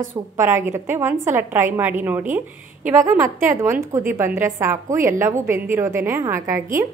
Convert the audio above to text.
ಸೂಪರಾಗಿರುತ್ತೆ. ಒಂದ್ಸಲ ಟ್ರೈ ಮಾಡಿ ನೋಡಿ. ಇವಾಗ ಮತ್ತೆ ಅದು ಒಂದು ಕುದಿ ಬಂದರೆ ಸಾಕು, ಎಲ್ಲವೂ ಬೆಂದಿರೋದೇನೆ. ಹಾಗಾಗಿ.